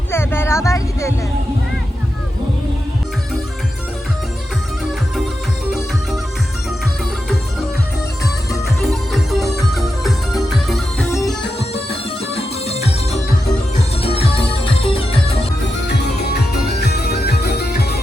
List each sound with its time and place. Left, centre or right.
0.1 s a sound: centre
8.8 s music: centre
11.7 s music: left
14.0 s music: left
16.6 s music: left